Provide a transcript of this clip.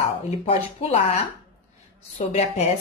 Ó, ele pode pular sobre a peça.